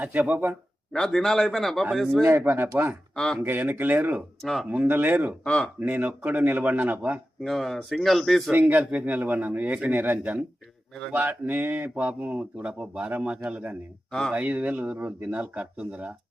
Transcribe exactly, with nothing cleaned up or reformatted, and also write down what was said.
చెప్పప్ప. నా దినాలు అయిపోయినా అబ్బా? అన్నీ అయిపోయినప్ప. ఆ. ఇంకా వెనక లేరు, ఆ. ముందు లేరు, ఆ, నేను ఒక్కడు నిలబడినానప్ప. Single piece. Single piece నిలబడినాను, ఏక నిరంజన్. వాటిని పాపం చూడప్ప, బారా మాసాలు కానీ ఆ. ఐదు వేలు రెండు దినాలు ఖర్చు ఉందిరా.